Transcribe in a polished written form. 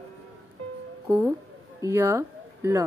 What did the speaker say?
को य ल।